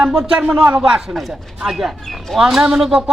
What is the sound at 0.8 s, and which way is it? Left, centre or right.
Speech, centre.